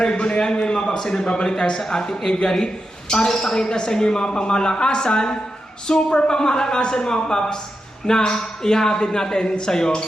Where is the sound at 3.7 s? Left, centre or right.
Left.